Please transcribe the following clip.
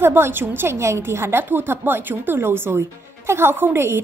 Và bọn chúng chạy nhanh thì hắn đã thu thập bọn chúng từ lâu rồi. Thạch Hạo không để ý.